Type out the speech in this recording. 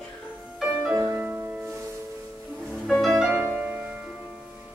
(no speech)